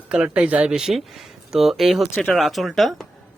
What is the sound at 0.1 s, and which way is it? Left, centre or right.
Speech, centre.